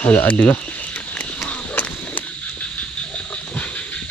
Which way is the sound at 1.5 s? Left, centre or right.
Left.